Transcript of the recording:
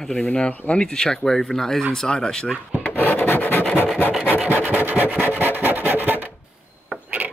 I don't even know. I need to check where even that is inside actually.